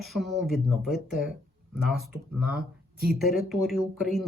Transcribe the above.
Відновити наступ на ті території України,